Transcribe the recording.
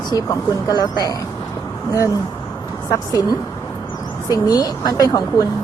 ชีพของคุณก็แล้วแต่ เงิน ทรัพย์สิน สิ่งนี้มันเป็นของคุณ